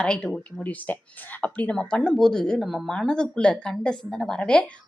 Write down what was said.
Right, okay, மூடி வச்சுட்டேன். அப்படி நம்ம பண்ணும்போது நம்ம மனதுக்குள்ளே கண்ட சிந்தனை வரவே.